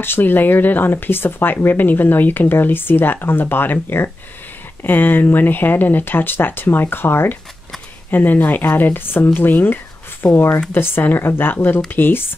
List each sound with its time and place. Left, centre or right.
0.0 s speech: left